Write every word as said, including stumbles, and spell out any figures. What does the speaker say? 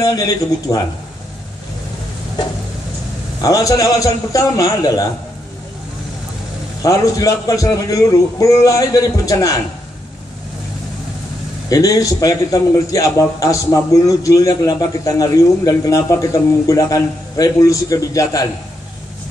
Dari kebutuhan. Alasan-alasan pertama adalah harus dilakukan secara menyeluruh, mulai dari perencanaan. Ini supaya kita mengerti asbabun nuzulnya, kenapa kita ngariung dan kenapa kita menggunakan revolusi kebijakan.